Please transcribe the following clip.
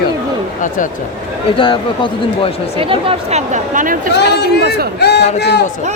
আচ্ছা আচ্ছা, এটা কতদিন বয়স হয়েছে? এটার বয়স 4 দাঁত, মানে হচ্ছে 3.5 বছর। 3.5 বছর।